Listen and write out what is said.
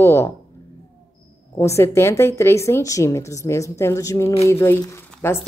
Ó, com 73 centímetros, mesmo tendo diminuído aí bastante.